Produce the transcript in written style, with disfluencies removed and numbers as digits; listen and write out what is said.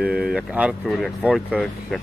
Jak Artur, jak Wojtek, jak